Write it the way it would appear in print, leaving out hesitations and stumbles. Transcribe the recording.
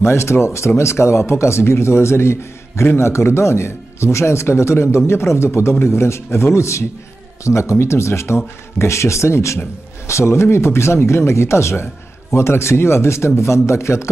Maestro Stromecka dała pokaz wirtuozerii gry na akordeonie, zmuszając klawiaturę do nieprawdopodobnych wręcz ewolucji, w znakomitym zresztą geście scenicznym. Solowymi popisami gry na gitarze uatrakcyjniła występ Wanda Kwiatkowska.